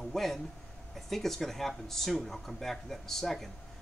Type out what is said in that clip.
When. I think it's going to happen soon. I'll come back to that in a second.